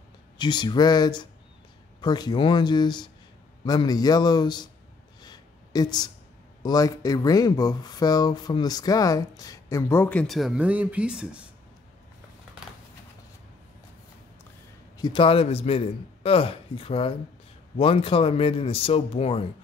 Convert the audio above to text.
Juicy reds, perky oranges, lemony yellows. It's like a rainbow fell from the sky and broke into a million pieces. He thought of his mitten. Ugh, he cried. One color mitten is so boring.